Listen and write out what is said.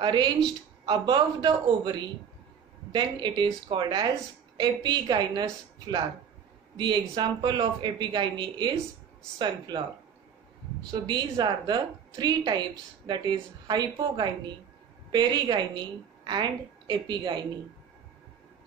Arranged above the ovary, then it is called as epigynous flower. The example of epigyny is sunflower. So these are the three types, that is hypogyny, perigyny and epigyny.